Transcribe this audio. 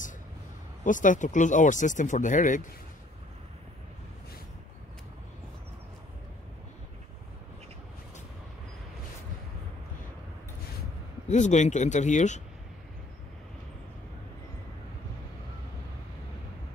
We'll start to close our system for the hair rig. This is going to enter here.